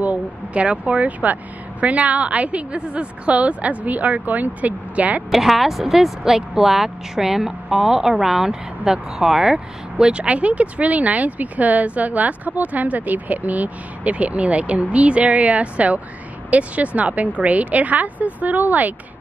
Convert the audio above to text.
We'll get a Porsche, but for now, I think this is as close as we are going to get. It has this like black trim all around the car, which I think it's really nice because the last couple of times that they've hit me like in these areas, so it's just not been great. It has this little like